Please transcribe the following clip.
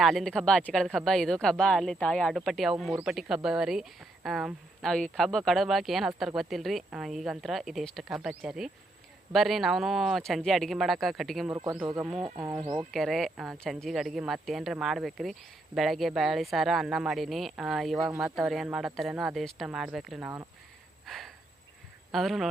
ಅಲ್ಲಿಂದ ಕಬ್ಬ, ಆಚೆ ಕಡೆದ ಕಬ್ಬ, ಇದು ಕಬ್ಬ, ಅಲ್ಲಿ ತಾಯಿ ಆಡು ಪಟ್ಟಿ, ಅವು ಮೂರು ಪಟ್ಟಿ ಕಬ್ಬ ಅವ ರೀ. ನಾವು ಈ ಕಬ್ಬು ಕಡದ ಬಳಕ ಏನು ಹಚ್ತಾರೆ ಗೊತ್ತಿಲ್ಲ ರೀ. ಈಗಂತ್ರ ಇದೆಷ್ಟು ಕಬ್ಬು ಹಚ್ಚಾರ ರೀ. ಬರ್ರಿ, ನಾವು ಸಂಜೆ ಅಡ್ಗೆ ಮಾಡಕ್ಕೆ ಕಟ್ಗೆ ಮುರ್ಕೊಂತ ಹೋಗಮ್ಮು. ಹೋಗ್ಕೆರೆ ಸಂಜೆಗೆ ಅಡ್ಗೆ ಮತ್ತೇನ್ರ ಮಾಡ್ಬೇಕು ರೀ. ಬೆಳಗ್ಗೆ ಬ್ಯಾಳಿ ಸಾರು ಅನ್ನ ಮಾಡೀನಿ. ಇವಾಗ ಮತ್ತೆ ಅವ್ರು ಏನು ಮಾಡತ್ತಾರೇನೋ ಅದೆಷ್ಟು ಮಾಡ್ಬೇಕು ರೀ ನಾವು. ಅವರು.